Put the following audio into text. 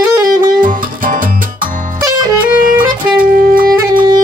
(no speech)